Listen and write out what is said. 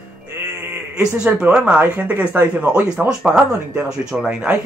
Ese es el problema, hay gente que está diciendo, oye, estamos pagando Nintendo Switch Online. Hay